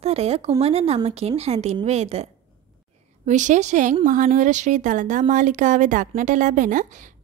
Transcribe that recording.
ප්‍රස්තරය කුමන නමකින් හැඳින්වේද? විශේෂයෙන් මහනුවර ශ්‍රී දළදා මාලිගාවේ දක්නට ලැබෙන.